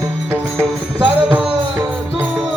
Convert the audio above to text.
सर्व.